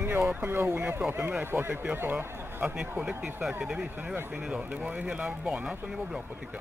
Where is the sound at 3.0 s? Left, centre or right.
Centre.